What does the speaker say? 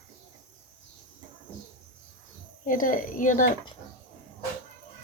এটা ইয়েটা।